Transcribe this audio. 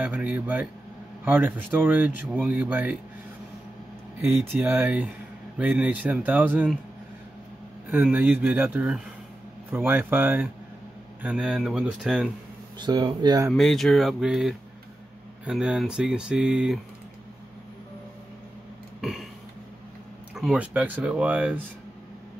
500 gigabyte hard drive for storage, 1 gigabyte ATI Radeon H7000, and the USB adapter for Wi-Fi, and then the Windows 10. So yeah, major upgrade. And then so you can see more specs of it wise.